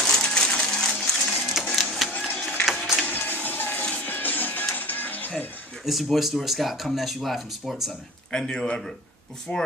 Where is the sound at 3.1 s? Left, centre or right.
Left.